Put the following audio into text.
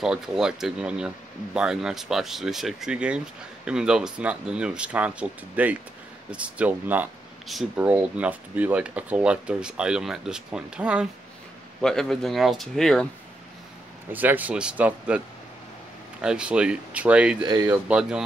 Called collecting when you're buying Xbox 360 games. Even though it's not the newest console to date, it's still not super old enough to be like a collector's item at this point in time. But everything else here is actually stuff that I actually trade a buddy of